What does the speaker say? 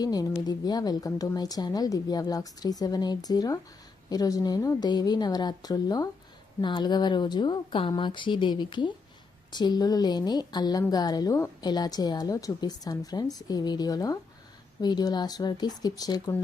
నేను మీ Divya. Welcome to my channel Divya vlogs 3780. ఈరోజు నేను దేవీ నవరాత్రుల్లో నాలుగవ రోజు కామాక్షి దేవికి చిల్లులు లేని అల్లం గారెలు ఎలా చేయాలో చూపిస్తాను ఫ్రెండ్స్ ఈ వీడియోలో. వీడియో లాస్ట్ వరకు స్కిప్ చేయకుండా.